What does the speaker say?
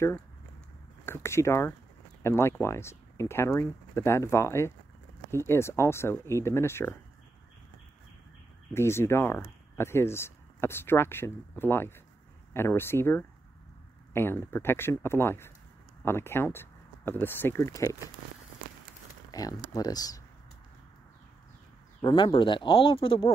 Kukshidar, and likewise, encountering the bad Vae, he is also a diminisher, Vizudar, of his abstraction of life, and a receiver and protection of life on account of the sacred cake. And let us remember that all over the world,